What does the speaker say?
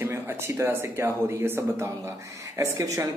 में अच्छी तरह से क्या हो रही है सब बताऊंगा। Escape channel.